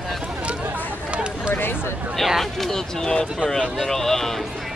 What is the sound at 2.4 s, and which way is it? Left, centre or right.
Speech, centre.